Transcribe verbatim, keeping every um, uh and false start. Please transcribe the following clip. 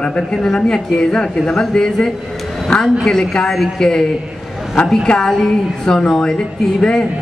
Perché nella mia chiesa, la chiesa valdese, anche le cariche apicali sono elettive.